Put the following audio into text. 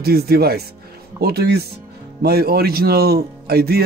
This device. What is my original idea?